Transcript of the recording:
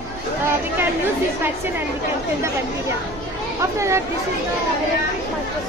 We can use this vaccine and we can kill the bacteria. After that, this is the electric microscope.